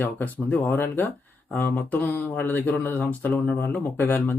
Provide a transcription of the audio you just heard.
అవకాశం ఉంది. ఓవరాల్గా మొత్తం వాళ్ళ దగ్గర ఉన్న సంస్థలో ఉన్న వాళ్ళు 30,000 మంది.